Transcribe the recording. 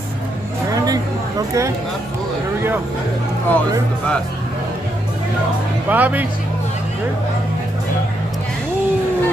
Randy, okay? Absolutely. Here we go. Oh, this is the best. Bobby? Good?